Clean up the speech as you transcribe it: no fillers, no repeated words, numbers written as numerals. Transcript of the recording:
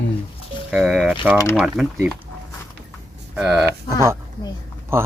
ต่องวดมันสิ พ่อ นี่ พ่อ